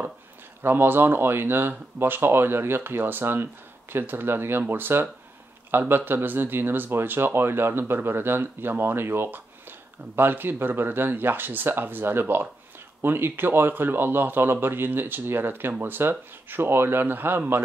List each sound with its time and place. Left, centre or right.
0.6 s speech: right